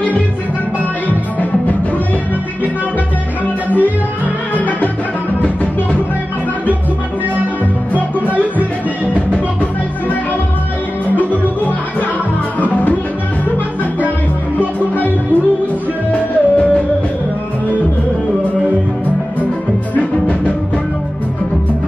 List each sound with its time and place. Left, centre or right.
8.3 s music: right
12.5 s music: left
16.1 s music: left
20.0 s music: left